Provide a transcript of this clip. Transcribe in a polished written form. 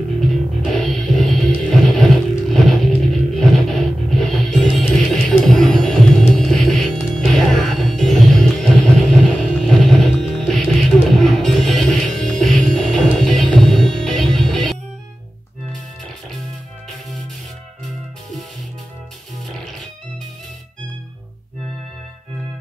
(no speech)